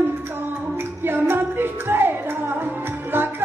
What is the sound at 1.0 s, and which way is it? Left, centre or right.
Music, right.